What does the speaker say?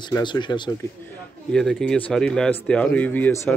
Lasso शैसो की। ये देखें, ये सारी लैस तैयार हुई हुई है।